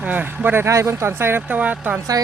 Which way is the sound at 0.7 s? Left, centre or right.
Right.